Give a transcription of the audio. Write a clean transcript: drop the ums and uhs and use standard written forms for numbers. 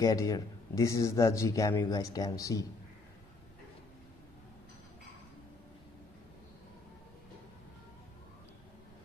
Get here. This is the Gcam you guys can see.